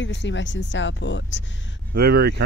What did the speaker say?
Previously met in Stourport. They're very